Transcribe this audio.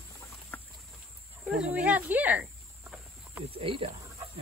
What do we have here? It's Ada.